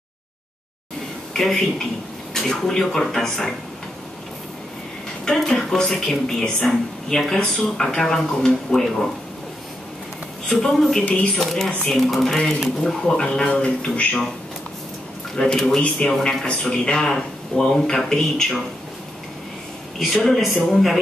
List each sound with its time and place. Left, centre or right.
1.3 s speech: centre
5.2 s speech: centre
10.5 s speech: centre
15.3 s speech: centre
20.0 s speech: centre